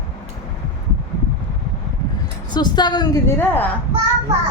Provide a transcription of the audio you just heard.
ಸುಸ್ತಾಗಂಗಿದ್ದೀರಾ?